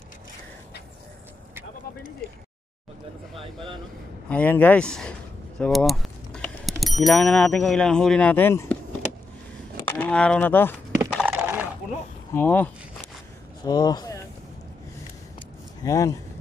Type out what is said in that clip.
Ayan guys. So bilangin na natin kung ilang huli natin ngayong araw na to. Puno. Oo. So ayan.